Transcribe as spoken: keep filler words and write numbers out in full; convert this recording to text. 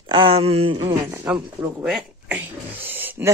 Um, un moment, que em col·loco bé.